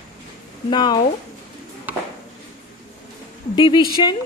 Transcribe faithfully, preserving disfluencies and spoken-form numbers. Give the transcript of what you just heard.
Now division.